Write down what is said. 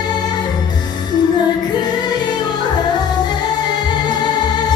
널 그리워하네.